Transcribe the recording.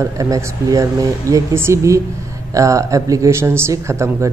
MX player में या किसी भी एप्लीकेशन से ख़त्म कर।